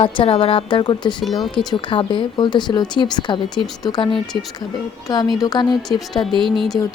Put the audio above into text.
বাচ্চারা আবার আবদার করতেছিল কিছু খাবে, বলতেছিল চিপস খাবে, চিপস, দোকানের চিপস খাবে। তো আমি দোকানের চিপসটা দেইনি, যেহেতু।